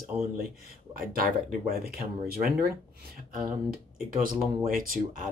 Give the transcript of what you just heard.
Only directly where the camera is rendering, and it goes a long way to add.